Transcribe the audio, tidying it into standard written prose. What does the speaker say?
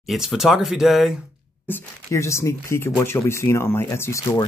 It's photography day. Here's a sneak peek at what you'll be seeing on my Etsy store.